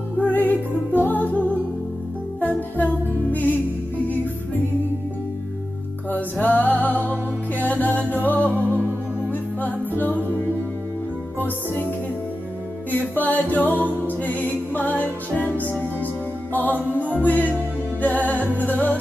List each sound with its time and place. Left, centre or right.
0.2 s music: left
2.4 s music: left
6.1 s music: left
8.6 s music: right
9.3 s music: left
12.9 s music: left
17.2 s music: left